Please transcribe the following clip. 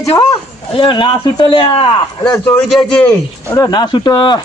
જો. અરે ના છૂટો લ્યા. અરે છોડી દેજે. અરે ના છૂટો.